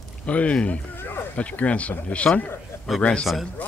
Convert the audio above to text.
Hey, that's your grandson. Your son or grandson?